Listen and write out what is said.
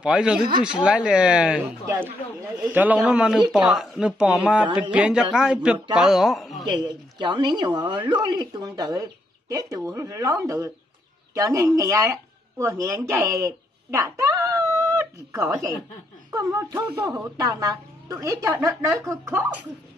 Bỏ rồi tôi chỉ lại liền. Cho lâu nó mà nó bỏ mà bị biến cho cái bị bỏ đó. Cho mấy nhiều lúa đi tuần tự, cái tụ lón tự, cho nên nhà của nhà chạy đã ta có gì, có một số số hộ ta mà tôi ít cho đất đấy khó khó.